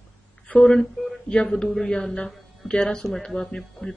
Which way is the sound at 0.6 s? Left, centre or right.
Centre.